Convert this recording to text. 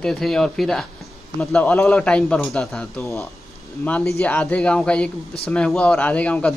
थे और फिर मतलब अलग अलग टाइम पर होता था। तो मान लीजिए आधे गाँव का एक समय हुआ और आधे गाँव का।